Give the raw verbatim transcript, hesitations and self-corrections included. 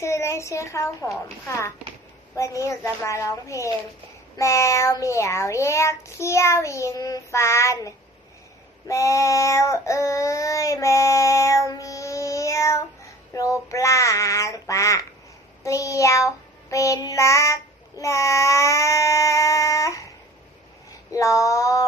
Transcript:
ชื่อเล่นชื่อข้าวหอมค่ะ วันนี้หนูจะมาร้องเพลง แมวเหมียวเรียกเขี้ยวยิงฟัน แมวเอ้ยแมวเมียวรูปร่างปะ เกลียวเป็นนักหนา ลอ